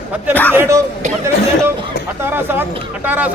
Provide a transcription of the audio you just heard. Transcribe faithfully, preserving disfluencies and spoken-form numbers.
పద్దెనిమిది ఏడు, పద్దెనిమిది ఏడు, अठारह सात, अठारह.